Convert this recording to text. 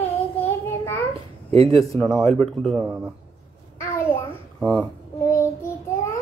ఏం చేస్తున్నా? ఆయిల్ పెట్టుకుంటున్నా నాన్న.